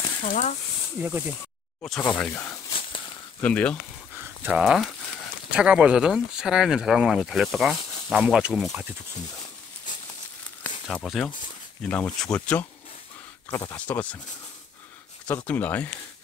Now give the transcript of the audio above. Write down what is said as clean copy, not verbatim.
好了， 또 차가 발견. 그런데요, 자, 차가버섯은 살아있는 자작나무에 달렸다가 나무가 죽으면 같이 죽습니다. 자, 보세요. 이 나무 죽었죠? 차가 다 썩었습니다. 썩었습니다.